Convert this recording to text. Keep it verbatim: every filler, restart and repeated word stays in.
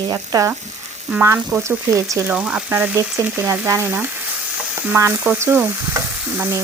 একটা মান কচু খেয়েছিল, আপনারা দেখছেন কিনা জানি না। মান কচু মানে।